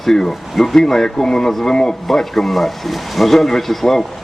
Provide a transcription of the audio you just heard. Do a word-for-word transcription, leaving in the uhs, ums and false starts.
Людина, яку ми назвемо батьком нації. На жаль, В'ячеслав.